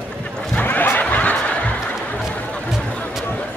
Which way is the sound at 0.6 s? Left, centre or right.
Left.